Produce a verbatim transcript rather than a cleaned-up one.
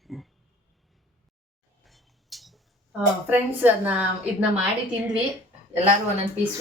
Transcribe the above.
Friends, ಅದನ್ನ ಇದನ್ನ ಮಾಡಿ ತಿಂದ್ವಿ ಎಲ್ಲರೂ ಒಂದೊಂದು ಪೀಸ್.